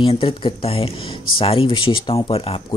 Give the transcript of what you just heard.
नियंत्रित करता है। सारी विशेषताओं पर आपको।